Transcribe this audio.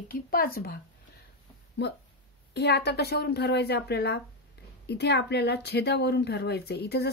की 5 भाग. मग हे आता कशावरून ठरवायचं आपल्याला? इथे आपल्याला छेदावरून ठरवायचं. इथे जर